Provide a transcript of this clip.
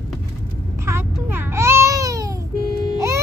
থাক না।